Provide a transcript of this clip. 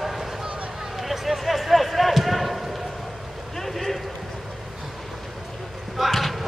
Yes.